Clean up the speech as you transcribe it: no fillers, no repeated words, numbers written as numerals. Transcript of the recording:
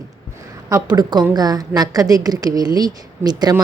అప్పుడు కొంగ నక్క దగ్గరికి వెళ్ళి, మిత్రమా!